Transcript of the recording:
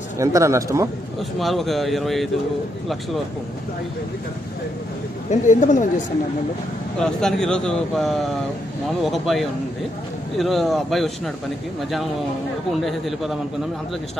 ఎంత నష్టము? సుమారు ఒక 25 లక్షల వరకు ఉంది. ఎంతమంది పని చేస్తున్నారు మళ్ళీ? ప్రస్తుతానికి ఈరోజు మామూలు ఒక అబ్బాయి ఉంది. ఈరోజు అబ్బాయి వచ్చినాడు పనికి, మధ్యాహ్నం వరకు ఉండేసి వెళ్ళిపోదాం అనుకున్నాం. అంతలో.